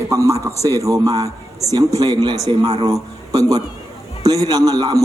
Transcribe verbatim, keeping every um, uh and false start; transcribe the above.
ปังมาตอกเซโทมาเสียงเพลงและเซมาโรเปิงกดเพลดังละ.